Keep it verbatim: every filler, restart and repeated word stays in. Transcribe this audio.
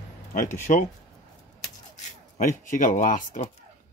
Olha que show. Aí, chega lasca, ó.